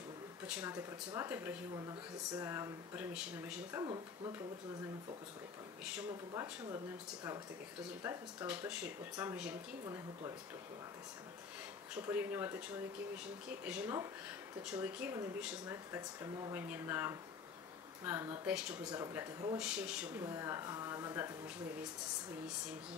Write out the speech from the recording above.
Починати працювати в регіонах з переміщеними жінками, ми проводили з ними фокус-групи. І що ми побачили, одним з цікавих таких результатів стало те, що от саме жінки, вони готові спілкуватися. Якщо порівнювати чоловіків і жінок, то чоловіки, вони більше, знаєте, так спрямовані на те, щоб заробляти гроші, щоб надати можливість своїй сім'ї.